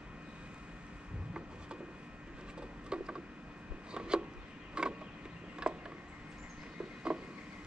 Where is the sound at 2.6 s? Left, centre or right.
Centre.